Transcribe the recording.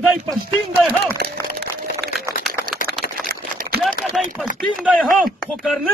دی پښتین دی، ها، یا که دی پښتین دی، ها، خو کرنل.